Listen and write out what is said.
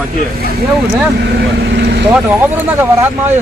એવું છે એમ? તો ઢોકો બરો ના કે વરસાદમાં.